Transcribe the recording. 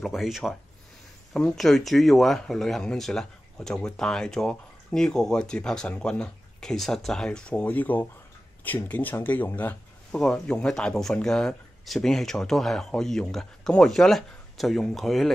錄器材。咁最主要啊，去旅行嗰陣時咧，我就會帶咗呢個自拍神棍啦。其實就係 for 呢個全景相機用嘅，不過用喺大部分嘅攝影器材都係可以用嘅。咁我而家咧就用佢嚟。